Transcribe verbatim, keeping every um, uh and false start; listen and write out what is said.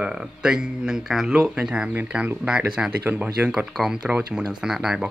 ទិញនិងការលក់ឃើញថាមានការលក់ដាច់ដោយសារអតិថិជនរបស់យើងគាត់គាំទ្រជាមួយនឹងស្នាដៃរបស់។